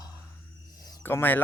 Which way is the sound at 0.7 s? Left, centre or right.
Left.